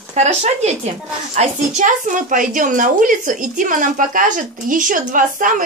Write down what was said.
Хорошо, дети? Хорошо. А сейчас мы пойдем на улицу, и Тима нам покажет еще два самых